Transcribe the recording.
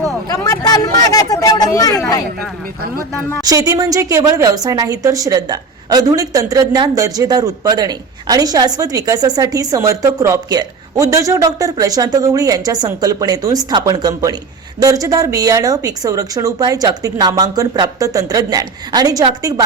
का मतदान मागायचं तेवढंच माहित आहे. शेती म्हणजे केवळ व्यवसाय नाही, तर श्रद्धा. आधुनिक तंत्रज्ञान, दर्जेदार उत्पादने आणि शाश्वत विकासासाठी समर्थ क्रॉप केअर. उद्योजक डॉक्टर प्रशांत गवळी यांच्या संकल्पनेतून स्थापन कंपनी. दर्जेदार बियाणं, पीक संरक्षण उपाय, जागतिक नामांकन प्राप्त तंत्रज्ञान आणि जागतिक.